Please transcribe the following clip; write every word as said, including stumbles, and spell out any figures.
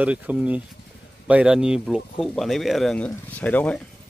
रोखोमनि बायरानि ब्लकखौ बानायबाय आरो आङो साइडआवहाय।